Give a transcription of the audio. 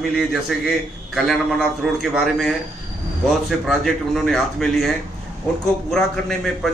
में लिए, जैसे कि कल्याण अमरनाथ रोड के बारे में है, बहुत से प्रोजेक्ट उन्होंने हाथ में लिए हैं, उनको पूरा करने में।